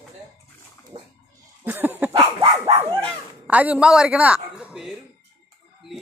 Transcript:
അത് ചുമ്മാ കുറയ്ക്കണതാ.